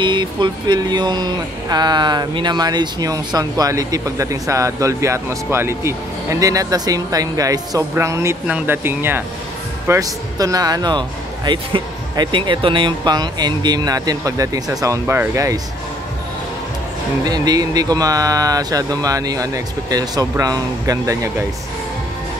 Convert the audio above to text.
I-fulfill yung minamanage yung sound quality pagdating sa Dolby Atmos quality. And then at the same time guys, sobrang neat ng dating niya. First to na ano, I think ito na yung pang end game natin pagdating sa soundbar guys. Hindi ko masyado maano yung ano expectation. Sobrang ganda niya guys.